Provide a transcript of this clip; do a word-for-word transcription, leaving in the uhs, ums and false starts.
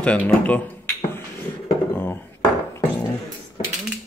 Ten, no to... O, tu.